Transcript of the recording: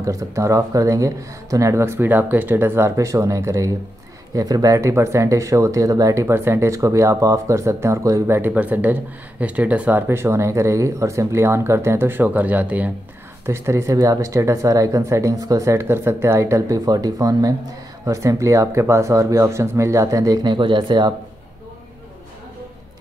कर सकते हैं और ऑफ़ कर देंगे तो नेटवर्क स्पीड आपके स्टेटस बार पे शो नहीं करेगी। या फिर battery percentage show होती है तो बैटरी परसेंटेज को भी आप ऑफ़ कर सकते हैं और कोई भी battery percentage status bar पे शो नहीं करेगी और सिंपली ऑन करते हैं तो शो कर जाती है। तो इस तरीके से भी आप status bar icon settings को सेट कर सकते हैं itel P40 phone में। और सिंपली आपके पास और भी ऑप्शंस मिल जाते हैं देखने को, जैसे आप।